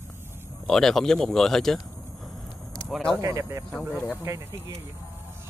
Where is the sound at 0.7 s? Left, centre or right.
Centre.